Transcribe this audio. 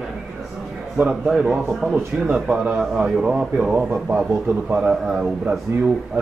Agora, da Europa, Palotina para a Europa, Europa voltando para o Brasil.